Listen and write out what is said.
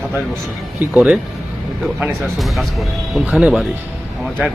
27 বছর। কি করে? ওই তো ফার্নিচার শপে কাজ করে। কোনখানে বাড়ি? আমার।